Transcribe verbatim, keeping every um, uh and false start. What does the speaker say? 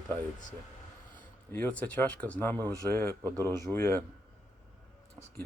Вважається. І оця чашка з нами вже подорожує скільки.